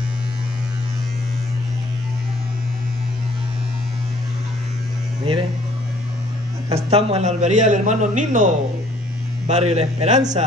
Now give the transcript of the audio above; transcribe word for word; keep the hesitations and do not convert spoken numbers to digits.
Mire, acá estamos en la barbería del hermano Nino, Barrio La Esperanza.